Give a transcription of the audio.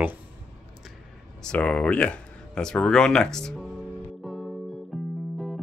So yeah, that's where we're going next.